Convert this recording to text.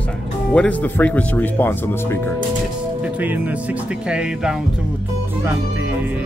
What is the frequency response on the speaker? It's between 60K down to 20.